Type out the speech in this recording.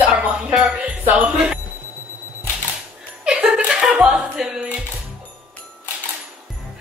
Are mocking her, so. Positively.